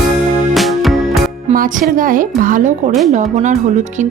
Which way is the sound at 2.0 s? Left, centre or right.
Right.